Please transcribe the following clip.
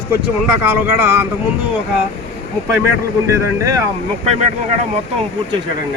వచ్చి ఉండా కాలువ కూడా అంతకుముందు ఒక 30 మీటర్లకు ఉండేదండి. ఆ 30 మీటర్లు కూడా మొత్తం పూర్తి చేశాడండి.